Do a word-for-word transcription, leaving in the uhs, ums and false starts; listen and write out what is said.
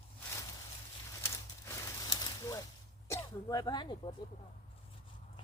หน่วย หน่วยประมาณนี้เปิดด้วยพี่น้อง